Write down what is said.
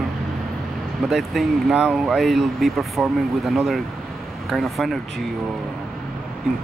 But I think now I'll be performing with another kind of energy or.